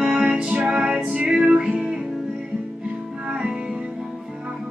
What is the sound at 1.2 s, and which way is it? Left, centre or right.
Music, right.